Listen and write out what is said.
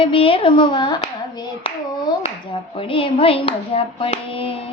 બે રમવા આવે તો મજા પડે ભાઈ, મજા પડે.